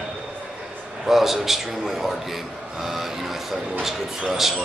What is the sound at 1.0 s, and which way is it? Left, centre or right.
Speech, centre.